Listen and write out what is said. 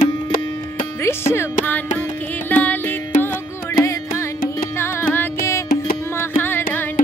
वृषभानु की लाली तो गुण धानी लागे, महारानी।